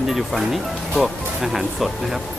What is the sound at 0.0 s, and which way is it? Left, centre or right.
Speech, centre.